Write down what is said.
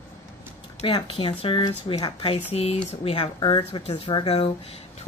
We have Cancers, we have Pisces, we have Earth, which is Virgo,